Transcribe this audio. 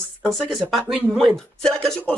On sait que c'est pas une moindre. C'est la question qu'on